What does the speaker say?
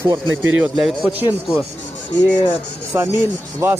Комфортний період для відпочинку. І Саміль вас.